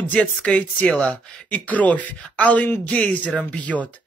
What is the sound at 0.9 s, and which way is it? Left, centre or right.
Speech, left.